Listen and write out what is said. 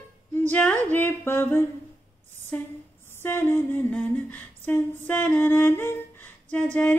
जा रे पवन सन सन नन सन सन नन जा जा।